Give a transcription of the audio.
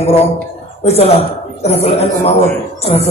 Burom. Wis lah, Travel NU mawon. Travel.